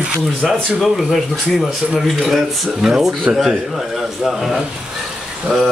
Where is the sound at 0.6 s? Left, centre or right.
Centre.